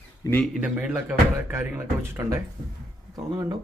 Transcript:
ഇനി ഇതിന്റെ മേളിലൊക്കെ വേറെ കാര്യങ്ങളൊക്കെ വെച്ചിട്ടുണ്ടേ, തുറന്നു കണ്ടു.